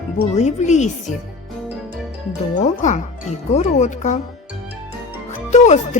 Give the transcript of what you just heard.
Були в лісі. Довга і коротка. Хто